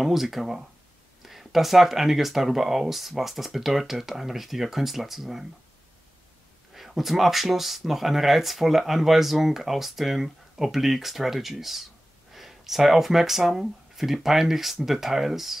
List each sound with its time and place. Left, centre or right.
0.0 s speech: centre
6.7 s speech: centre